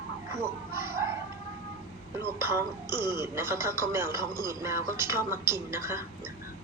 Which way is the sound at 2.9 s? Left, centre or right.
Centre.